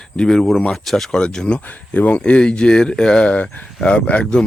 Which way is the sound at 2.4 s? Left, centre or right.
Left.